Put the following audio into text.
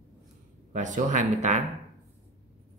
Và số 28.